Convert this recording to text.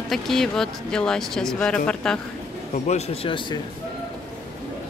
Такие вот дела сейчас в аэропортах. По большей части.